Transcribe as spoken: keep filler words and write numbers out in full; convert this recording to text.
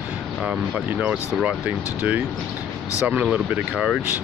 Um, but you know it's the right thing to do. Summon a little bit of courage.